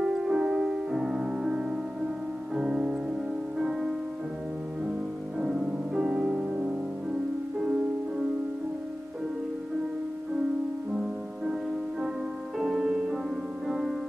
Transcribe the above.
(no speech)